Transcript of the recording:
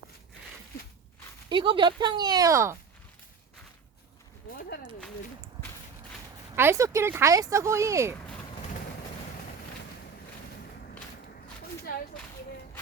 이거 몇 평이에요? 알속기를 다 했어 거의. 혼자 알속기 해.